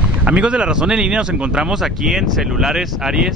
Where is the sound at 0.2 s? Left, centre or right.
Right.